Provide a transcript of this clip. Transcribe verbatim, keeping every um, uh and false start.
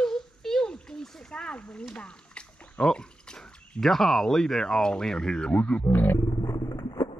He feels decent size when he bites. Oh, golly, they're all in here. Look at.